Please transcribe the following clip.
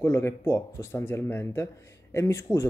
Quello che può sostanzialmente, e mi scuso.